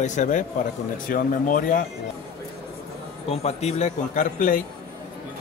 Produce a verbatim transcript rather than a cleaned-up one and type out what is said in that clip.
S B para conexión memoria, compatible con CarPlay.